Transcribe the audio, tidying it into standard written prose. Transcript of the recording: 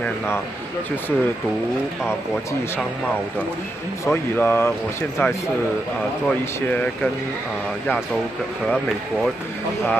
呢，就是读国际商贸的，所以呢，我现在是做一些跟亚洲和美国。